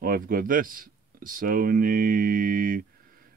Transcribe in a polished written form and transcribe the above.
I've got this Sony.